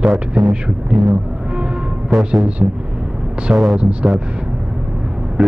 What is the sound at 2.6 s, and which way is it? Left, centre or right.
Speech, right.